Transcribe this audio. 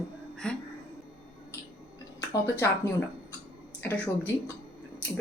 হ্যাঁ, অত চাপ নিও না, একটা সবজি।